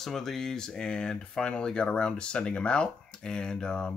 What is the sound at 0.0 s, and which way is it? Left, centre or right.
Speech, centre.